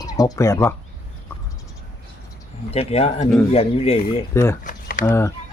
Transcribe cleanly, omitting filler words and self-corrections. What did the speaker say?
68 วะ จักแล้ว อันนี้เอียงอยู่เลยเด้ เด้อ เออ